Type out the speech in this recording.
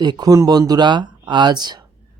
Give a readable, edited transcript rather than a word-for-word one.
দেখুন বন্ধুরা, আজ।